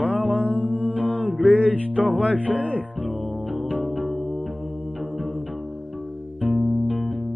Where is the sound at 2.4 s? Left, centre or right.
Right.